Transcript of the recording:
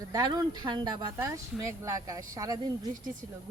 দারুণ ঠান্ডা বাতাস, মেঘলা আকাশ, সারাদিন বৃষ্টি ছিল।